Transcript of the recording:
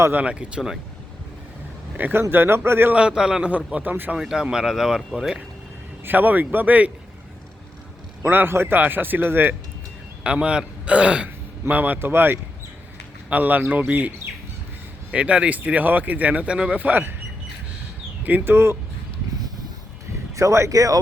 অজানা কিছু নয়। এখন জয়নব রাদিয়াল্লাহু তাআলা আনহুর প্রথম স্বামীটা মারা যাওয়ার পরে স্বাভাবিকভাবেই ওনার হয়তো আশা ছিল যে আমার মামাতো ভাই আল্লাহর নবী, এটার স্ত্রী হওয়া কি যেন তেন ব্যাপার? কিন্তু সবাইকে।